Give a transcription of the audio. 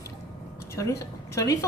Chorizo.